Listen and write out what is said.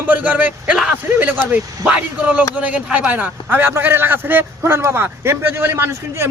করবে, এলাকা ছেলে পেলে করবে, বাইরের কোনো লোকজন এখানে ঠাই পায় না। আমি আপনাদের এলাকা ছেড়ে শোনেন বাবা, এমপি হতে বলি মানুষ কিন্তু।